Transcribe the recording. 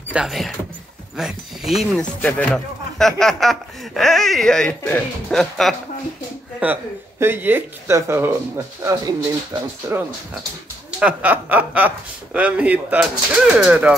Titta här. Vad finns det för något? Hej Heidi! Hur gick det för hunden? Jag hinner inte ens runt här. Vem hittar du då?